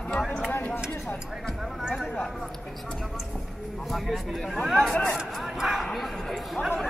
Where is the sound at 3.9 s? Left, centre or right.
Centre.